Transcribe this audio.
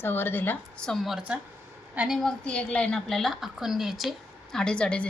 वर दिला समोरचा आणि मग ती एक लाईन आपल्याला आखून घ्यायची 2.5 2.5.